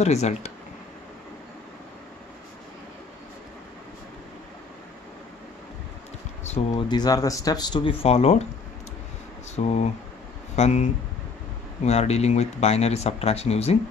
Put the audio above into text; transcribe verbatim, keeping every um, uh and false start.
Result. So these are the steps to be followed. So when we are dealing with binary subtraction using